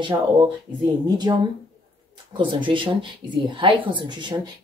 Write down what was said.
Oil? Is it a medium concentration? Is it a high concentration?